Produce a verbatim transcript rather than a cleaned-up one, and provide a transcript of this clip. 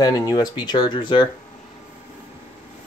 Pen and U S B chargers there.